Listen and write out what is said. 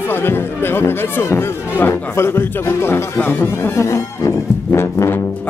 Flamengo, vou pegar de surpresa. Tá. Eu falei com ele que tinha como tocar. Tá.